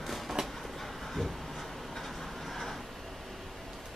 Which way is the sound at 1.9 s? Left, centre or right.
Centre.